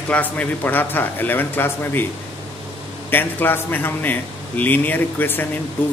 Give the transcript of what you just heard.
class में भी पढ़ा था, 11th class में भी, 10th class में हमने linear equation in two